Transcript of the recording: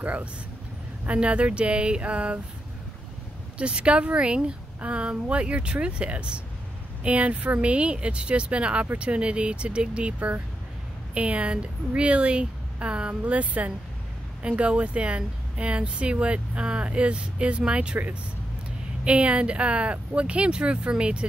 Growth. Another day of discovering what your truth is. And for me, it's just been an opportunity to dig deeper and really listen and go within and see what is my truth. And what came through for me today.